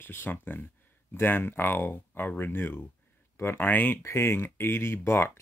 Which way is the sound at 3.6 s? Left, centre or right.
Left.